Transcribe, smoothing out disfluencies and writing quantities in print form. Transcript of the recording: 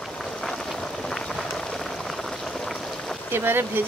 এবারে ভেজে